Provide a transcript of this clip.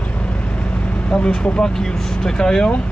Tam już chłopaki już czekają.